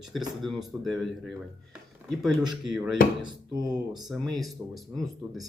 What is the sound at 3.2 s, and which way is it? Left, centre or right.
Speech, centre.